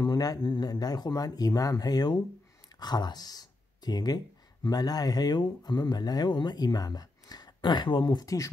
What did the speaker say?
نمونە لای خۆمان ئیمام هەیە و خلاص، تێگەی مەلای هەیە و ئەمە مەلایە و ئەمە ئیمامە و مفتیش.